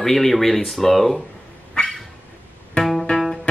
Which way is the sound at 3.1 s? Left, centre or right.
Centre.